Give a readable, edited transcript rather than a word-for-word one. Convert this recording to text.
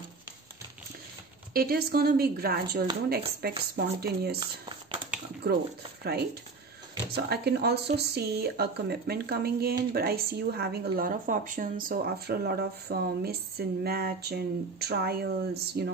It is going to be gradual. Don't expect spontaneous growth, right? So I can also see a commitment coming in, but I see you having a lot of options. So after a lot of miss and match and trials,